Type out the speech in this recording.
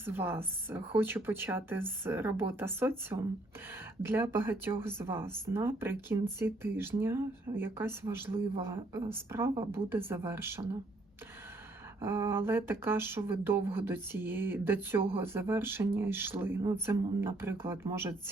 З вас хочу почати з робота соціум. Для багатьох з вас наприкінці тижня якась важлива справа буде завершена. Але така, що ви довго до цього завершення йшли. Ну, це, наприклад, може.